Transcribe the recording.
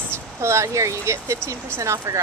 Pull out here, you get 15% off regardless.